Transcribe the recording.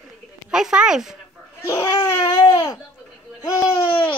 High five.